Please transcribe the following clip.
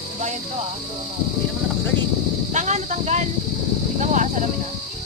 Bayad to ah. Hindi naman natanggal eh. Tanga, natanggal. Tignan mo ah, salamin ah.